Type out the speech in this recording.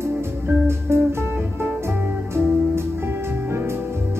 (no speech)